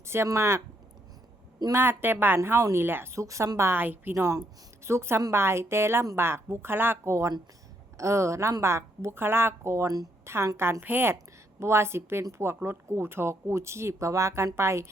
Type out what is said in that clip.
เสี่ยมาร์ค มาแต่บ้านเฮานี่แหละ สุขสำบายพี่น้อง สุขสำบาย แต่ลำบากบุคลากร ลำบากบุคลากรทางการแพทย์ บ่ว่าสิเป็นพวกรถกู้ชอกกู้ชีพก็ว่ากันไป